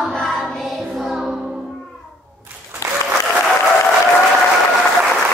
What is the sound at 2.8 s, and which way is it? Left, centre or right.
Applause, right.